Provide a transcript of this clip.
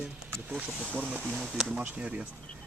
Для того, щоб оформити йому той домашній арест.